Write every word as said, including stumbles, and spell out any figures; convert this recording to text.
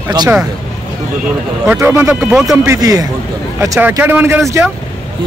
अच्छा, पेट्रोल मतलब बहुत कम पीती है। अच्छा, क्या डिमांड कर रहे हैं इसकी आप?